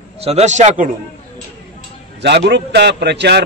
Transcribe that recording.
सदस्याकडून जागरूकता प्रचार.